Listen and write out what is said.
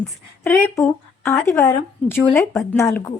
రేపు ఆదివారం జూలై 14.